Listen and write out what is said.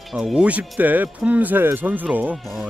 50대 품새 선수로.